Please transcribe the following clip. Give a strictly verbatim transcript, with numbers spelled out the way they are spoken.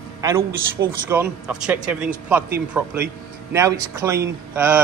And all the swarf's gone. I've checked everything's plugged in properly. Now it's clean. Uh,